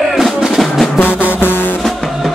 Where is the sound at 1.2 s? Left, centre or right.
Left.